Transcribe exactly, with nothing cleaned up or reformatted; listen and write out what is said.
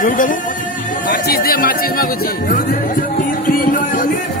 ମାଚିସ୍ ଦେ, ମାଚିସ୍ ମାଗୁଛି।